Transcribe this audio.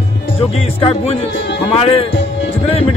जो कि इसका गूंज हमारे जितने भी।